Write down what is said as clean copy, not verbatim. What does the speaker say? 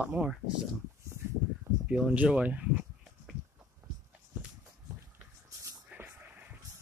More. So hope you'll enjoy.